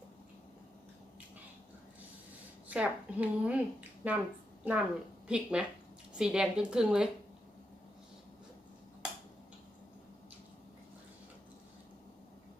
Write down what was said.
แซ่บ น้ำพริกไหม สีแดงจึ่งครึ่งเลย